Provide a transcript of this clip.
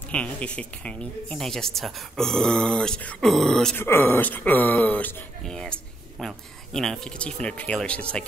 Hi, this is Carney, and I just saw Us, Us, Us, Us. Yes. Well, you know, if you can see from the trailers, it's like